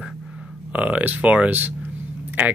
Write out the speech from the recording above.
As far as